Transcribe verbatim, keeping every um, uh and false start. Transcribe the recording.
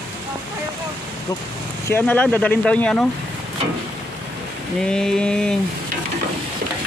Siya na lang, dadalhin daw niya ano? Ni.